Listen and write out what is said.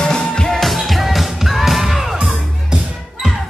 Hey, hey, oh!